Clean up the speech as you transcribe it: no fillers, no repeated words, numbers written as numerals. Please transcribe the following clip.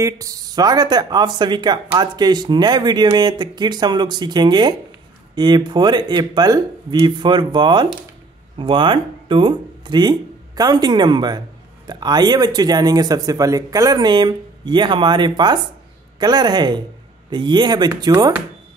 स्वागत है आप सभी का आज के इस नए वीडियो में। तो किड्स हम लोग सीखेंगे A for apple, B for ball, 1 2 3 counting number। तो आइए बच्चों जानेंगे सबसे पहले कलर नेम। ये हमारे पास कलर है, तो ये है बच्चों।